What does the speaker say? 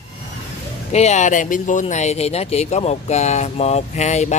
Cái đèn pin full này thì nó chỉ có 1, 2, 3.